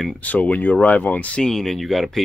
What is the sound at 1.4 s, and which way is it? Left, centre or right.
Speech, centre.